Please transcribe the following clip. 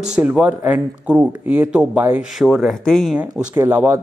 Silver and crude ये तो bye sure रहते ही हैं। उसके अलावा